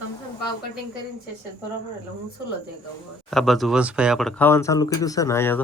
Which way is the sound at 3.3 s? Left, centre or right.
Centre.